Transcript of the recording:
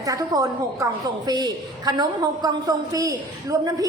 จ้าทุกคน 6 กล่องส่งฟรี ขนม 6 กล่องส่งฟรี รวมน้ำพริก